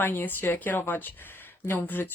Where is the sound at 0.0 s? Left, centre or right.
Left.